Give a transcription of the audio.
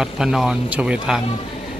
วัดพระนอนชเวทัน